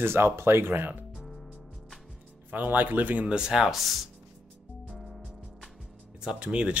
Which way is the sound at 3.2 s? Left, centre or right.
Centre.